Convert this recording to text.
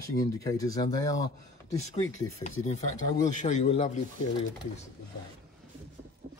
Indicators, and they are discreetly fitted. In fact, I will show you a lovely period piece at the back.